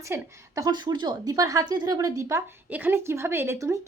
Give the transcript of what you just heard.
তখন সূর্য দীপার হাতটি ধরে বলে, দীপা, এখানে কিভাবে এলে তুমি?